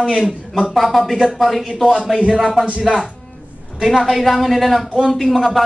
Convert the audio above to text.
Magpapabigat pa rin ito at mahihirapan sila. Kinakailangan nila ng konting mga